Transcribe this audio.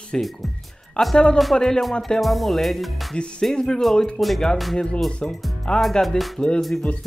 Seco. A tela do aparelho é uma tela AMOLED de 6,8 polegadas de resolução HD Plus e você